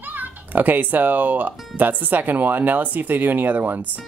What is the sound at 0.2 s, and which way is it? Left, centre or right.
Speech, right.